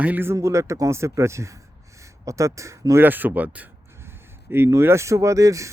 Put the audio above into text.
নাহিলিজম বলে একটা কনসেপ্ট আছে, অর্থাৎ নৈরাশ্যবাদ। এই নৈরাশ্যবাদের